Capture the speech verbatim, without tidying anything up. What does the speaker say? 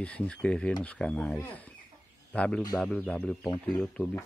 De se inscrever nos canais w w w ponto youtube.